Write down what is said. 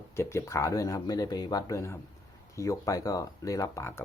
เจ็บขาด้วยนะครับ ไม่ได้ไปวัดด้วยนะครับ ที่ยกไปก็ได้รับปากกับ